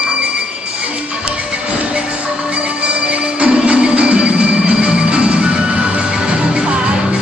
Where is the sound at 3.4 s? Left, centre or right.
Right.